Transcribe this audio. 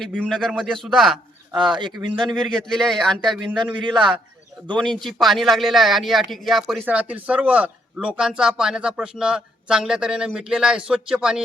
भीमनगरमध्ये सुद्धा एक विंधन विहीर घेतलेली आहे आणि त्या विंधन विहिरीला 2 इंची पाणी लागलेलं आहे आणि या परिसरातील सर्व लोकांचा पाण्याचा प्रश्न चांगल्या तऱ्हेने मिटलेला आहे. स्वच्छ पाणी.